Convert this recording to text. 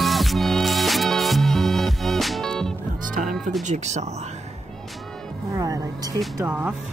Now it's time for the jigsaw. All right, I taped off.